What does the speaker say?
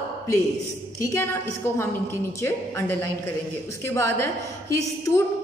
place, ठीक है ना। इसको हम इनके नीचे अंडरलाइन करेंगे। उसके बाद है he stood.